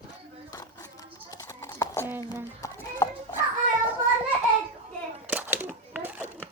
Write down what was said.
Şöyle. Arabanı etti.